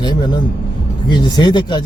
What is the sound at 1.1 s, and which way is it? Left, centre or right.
Speech, centre.